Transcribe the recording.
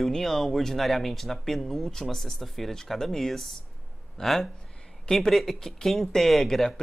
Reunião, ordinariamente na penúltima sexta-feira de cada mês, né? Quem integra